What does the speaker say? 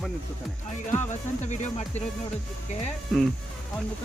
ಈಗ ವಸಂತ ವಿಡಿಯೋ ಮಾಡ್ತಿರೋದು ನೋಡೋದಕ್ಕೆ ಅವ್ನ ಮುಖ.